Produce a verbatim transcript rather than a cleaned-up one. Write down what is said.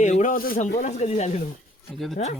एवढा होता, संपवलाच कधी झाले? ह्याच्यात.